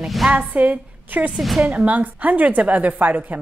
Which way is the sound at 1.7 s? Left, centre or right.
Right.